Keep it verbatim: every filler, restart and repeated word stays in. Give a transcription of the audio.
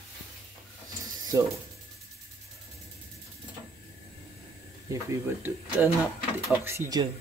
So if we were to turn up the oxygen.